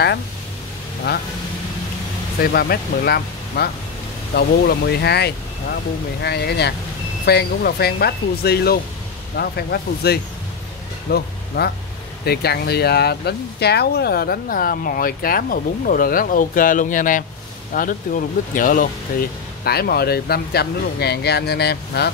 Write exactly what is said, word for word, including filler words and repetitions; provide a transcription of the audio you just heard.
Tám. Đó, xe ba mét mười lăm. Đó, đầu bu là mười hai. Đó, bu mười hai nha cả nhà. Phen cũng là phen bát Fuji luôn. Đó, phen bát Fuji luôn. Đó, thì cần thì đánh cháo, đánh mòi cám rồi bún đồ rồi rất là ok luôn nha anh em. Đó, đít cũng đít nhựa luôn. Thì tải mòi thì năm trăm đến một ngàn gam nha anh em. Đó.